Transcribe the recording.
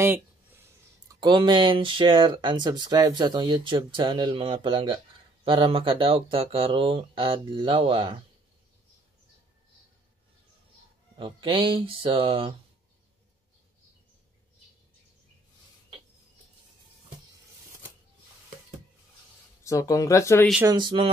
Like, comment, share, and subscribe sa atong YouTube channel, mga palangga, para makadaog ta karong adlaw. Okay, so congratulations, mga